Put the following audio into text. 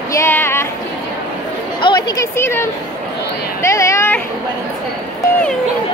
Yeah. Oh, I think I see them. There they are.